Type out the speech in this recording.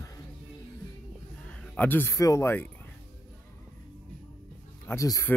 I just feel like